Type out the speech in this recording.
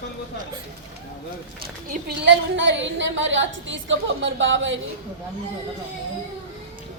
ఈ పిల్లలు ఉన్నారు ఈయన్నే, మరి వచ్చి తీసుకుపోమరు బాబాయ్ని.